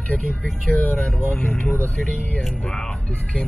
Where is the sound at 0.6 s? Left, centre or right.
Left.